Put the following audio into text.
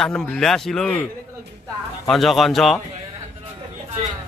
16 iki lho. Kanca-kanca.